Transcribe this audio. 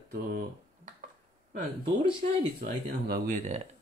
まあ、ボール支配率は相手の方が上で。